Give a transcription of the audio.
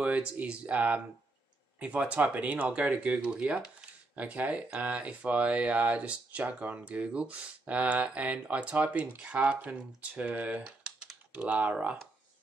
Words is, if I type it in, I'll go to Google here. Okay, if I just jug on Google and I type in Carpenter Lara.